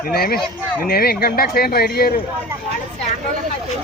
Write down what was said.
నిన్నేమి income tax ఏం ride చేయరు.